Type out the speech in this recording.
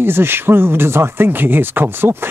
He's as shrewd as I think he is, Consul.